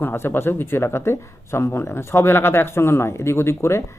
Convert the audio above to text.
আশেপাশেও কিছু এলাকাতে সম্ভাবনা, সব এলাকাতে একসঙ্গে নয়, এদিক ওদিক করে।